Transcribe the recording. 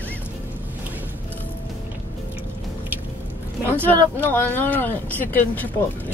Ang sarap ng ano, chicken chipotle.